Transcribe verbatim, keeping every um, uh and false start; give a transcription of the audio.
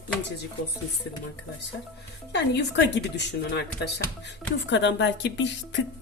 İncecik olsun istedim arkadaşlar. Yani yufka gibi düşünün arkadaşlar. Yufkadan belki bir tık.